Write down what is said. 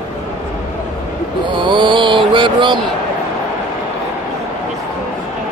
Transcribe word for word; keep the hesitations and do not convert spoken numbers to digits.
Oh, red rum.